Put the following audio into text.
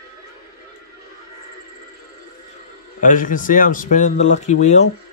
As you can see, I'm spinning the lucky wheel.